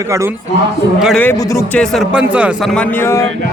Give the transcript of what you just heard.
काढून कडवे बुद्रुकचे सरपंच सन्माननीय.